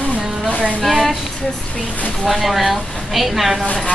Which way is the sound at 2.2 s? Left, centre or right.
Centre.